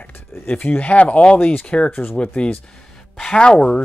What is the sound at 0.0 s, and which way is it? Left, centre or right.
Speech, left.